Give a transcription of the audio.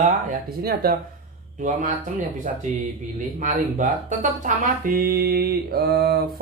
Ya. Di sini ada dua macam yang bisa dipilih. Marimba tetap sama di